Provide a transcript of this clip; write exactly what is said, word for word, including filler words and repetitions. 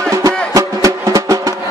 (no speech)